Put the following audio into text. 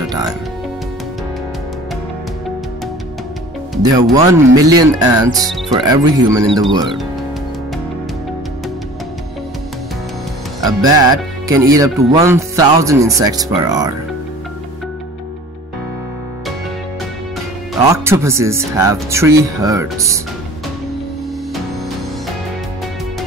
A time. There are 1 million ants for every human in the world. A bat can eat up to 1,000 insects per hour. Octopuses have 3 hearts.